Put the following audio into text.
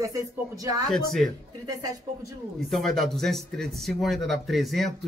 16 e pouco de água. Quer dizer, 37 e pouco de luz. Então vai dar 235, vai dar 300.